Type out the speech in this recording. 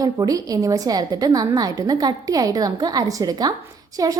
മഞ്ഞൾപ്പൊടി എന്നിവ ചേർത്തിട്ട് നന്നായിട്ടൊന്ന് കട്ടിയായിട്ട് നമുക്ക് അരച്ചെടുക്കാം. ശേഷം